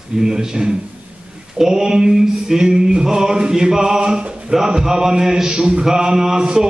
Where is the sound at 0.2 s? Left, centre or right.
Centre.